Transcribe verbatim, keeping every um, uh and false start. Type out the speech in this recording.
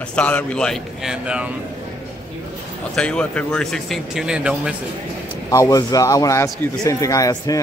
A style that we like. And um, I'll tell you what, February sixteenth, tune in, don't miss it. I was. Uh, I want to ask you the same thing I asked him.